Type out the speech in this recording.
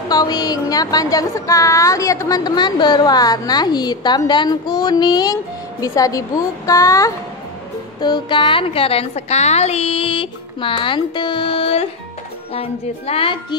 Towingnya panjang sekali ya teman-teman, berwarna hitam dan kuning. Bisa dibuka. Tuh kan, keren sekali. Mantul. Lanjut lagi.